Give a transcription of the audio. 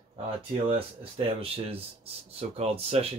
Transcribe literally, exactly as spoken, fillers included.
Uh, T L S establishes so-called session